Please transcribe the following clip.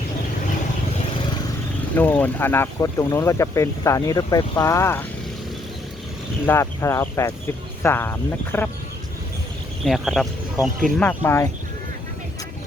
โน่นอนาคตตรงโน้นก็จะเป็นสถานีรถไฟฟ้า ลาดพร้าว 83 นะครับ เนี่ยครับของกินมากมาย